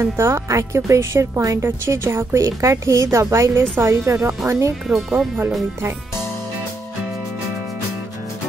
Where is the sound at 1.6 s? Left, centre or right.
Right.